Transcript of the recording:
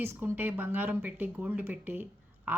తీసుకుంటే బంగారం పెట్టి, గోల్డ్ పెట్టి.